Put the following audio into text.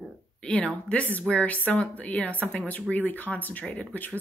you know, this is where something was really concentrated, which was